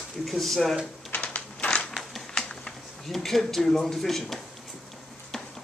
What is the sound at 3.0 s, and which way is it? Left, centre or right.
Speech, centre.